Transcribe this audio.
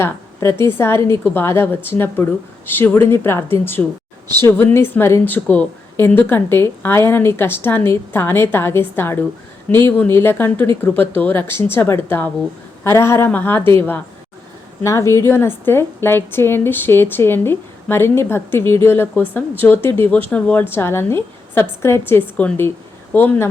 ప్రతిసారి నీకు బాధ వచ్చినప్పుడు శివుడిని ప్రార్థించు, శివుణ్ణి స్మరించుకో. ఎందుకంటే ఆయన నీ కష్టాన్ని తానే తాగేస్తాడు. నీవు నీలకంఠుని కృపతో రక్షించబడతావు. హరహర మహాదేవ. నా వీడియో నచ్చితే లైక్ చేయండి, షేర్ చేయండి. మరిన్ని భక్తి వీడియోల కోసం జ్యోతి డివోషనల్ వరల్డ్ ఛానల్ని సబ్స్క్రైబ్ చేసుకోండి. ఓం నమో.